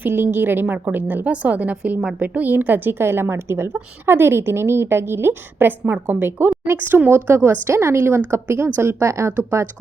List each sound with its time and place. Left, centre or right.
0.0 s a woman's voice: right